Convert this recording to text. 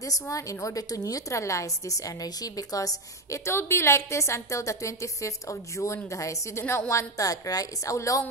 This one in order to neutralize this energy, because it will be like this until the 25th of June, guys. You do not want that, right? It's a long